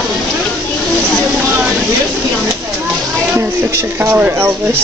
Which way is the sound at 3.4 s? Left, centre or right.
Right.